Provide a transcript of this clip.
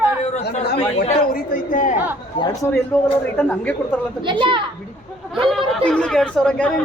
ಹೊಟ್ಟೆ ಉರಿತೈತೆ. 2000 ಎಲ್ಲೂ ಹೋಗಲ್ಲ, ರಿಟರ್ನ್ ನಮ್ಗೆ ಕೊಡ್ತಾರಲ್ಲ ಅಂತ. ಎಲ್ಲ? ತಿಂಗ್ಳಿಗೆ 2000 ಗ್ಯಾರಂಟಿ.